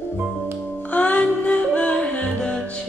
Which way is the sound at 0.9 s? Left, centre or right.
Left.